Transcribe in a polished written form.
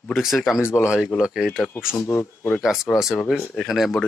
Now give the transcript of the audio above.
বুটিক্সের কামিজ বলা হয় এগুলোকে। এটা খুব সুন্দর করে কাজ করা আছে এভাবে, এখানে এমব্রয়ডারি।